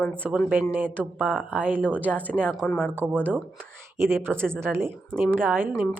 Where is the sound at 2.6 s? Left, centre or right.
Left.